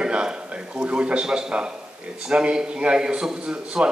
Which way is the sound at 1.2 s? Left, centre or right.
Centre.